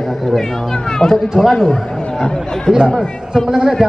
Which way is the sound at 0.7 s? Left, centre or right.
Centre.